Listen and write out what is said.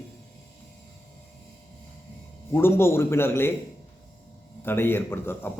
குடும்ப உறுப்பினர்களே தடையை ஏற்படுத்துவார்.